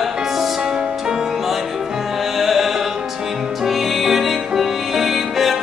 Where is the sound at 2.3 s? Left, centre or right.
Centre.